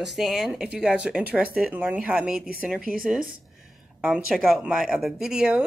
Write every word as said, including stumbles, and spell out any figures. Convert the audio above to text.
Stand. If you guys are interested in learning how I made these centerpieces, um, check out my other videos.